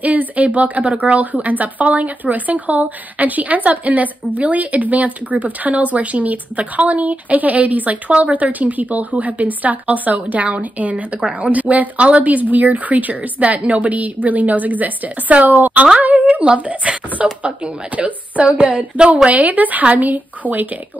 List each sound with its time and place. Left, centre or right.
0.0 s speech: right